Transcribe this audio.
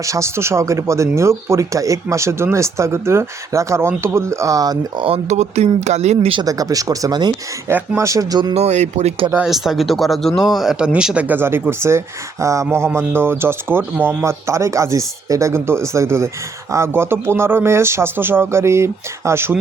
স্বাস্থ্য সহকারী পদে নিয়োগ পরীক্ষা এক মাসের জন্য স্থগিত রাখার অন্তর্বর্তীকালীন নিষেধাজ্ঞা পেশ করছে। মানে এক মাসের জন্য এই পরীক্ষাটা স্থগিত করার জন্য একটা নিষেধাজ্ঞা জারি করছে মহামান্য জজ কোর্ট মোহাম্মদ তারেক আজিজ, এটা কিন্তু স্থগিত করেছে। গত 15 মে স্বাস্থ্য সহকারী শূন্য।